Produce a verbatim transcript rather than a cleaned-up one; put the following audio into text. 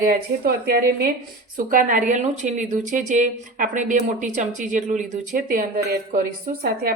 ગયા છે. તો અત્યારે મેં સૂકા નારિયેળનું છીણ લીધું છે, જે આપણે બે મોટી ચમચી જેટલું લીધું છે, તે અંદર એડ કરીશું. સાથે.